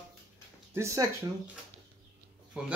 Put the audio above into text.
This section from